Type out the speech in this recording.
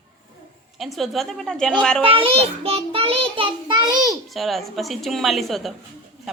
એને શોધવા તો બેટા, જેનો વારો હોય એને. 41, 42, 43. સરસ. પછી 44 શોધો.